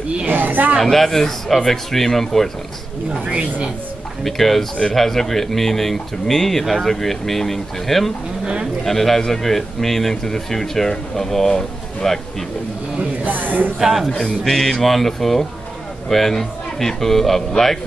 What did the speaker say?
Yes. And that is of extreme importance. Because it has a great meaning to me, it has a great meaning to him, and it has a great meaning to the future of all black people. And it's indeed wonderful when people of like